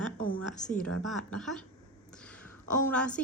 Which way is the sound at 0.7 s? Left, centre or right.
Centre.